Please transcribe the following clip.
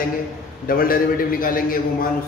Double derivative निकालेंगे, वो मान।